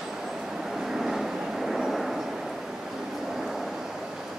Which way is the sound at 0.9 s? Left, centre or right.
Centre.